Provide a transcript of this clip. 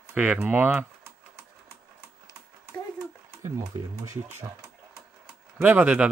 Fermo, eh. Fermo, fermo, ciccio. Levate da.